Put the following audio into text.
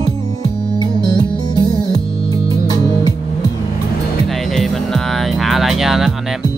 Cái này thì mình hạ lại nha anh em.